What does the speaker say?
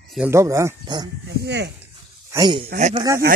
Jel dobro, a? Pa. Je. Ajde, ajde.